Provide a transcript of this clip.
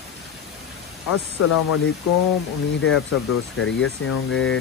अस्सलाम वालेकुम, उम्मीद है आप सब दोस्त खैरियत से होंगे।